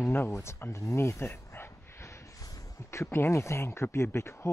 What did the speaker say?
Know what's underneath it. It could be anything, could be a big hole.